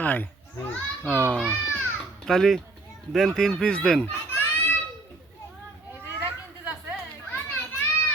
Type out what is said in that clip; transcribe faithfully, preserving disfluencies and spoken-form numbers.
তাই? ও, তাহলে দেন, তিন পিস দেন।